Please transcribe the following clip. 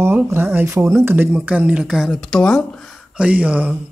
បើថា iPhone ហ្នឹង connect មកកាន់នាឡិកាដោយផ្ទាល់ហើយ។